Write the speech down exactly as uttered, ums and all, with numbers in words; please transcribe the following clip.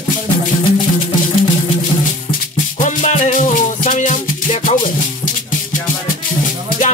Kombare o samyam le kawge.